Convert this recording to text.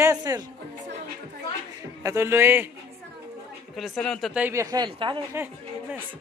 ياسر هتقول له إيه؟ كل سنة وانت طيب يا خالد. تعالى يا خالد. ماشي.